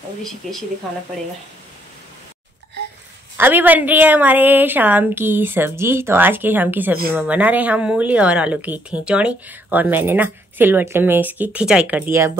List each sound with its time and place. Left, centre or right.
0.2 s speech: centre
3.3 s a woman's voice: centre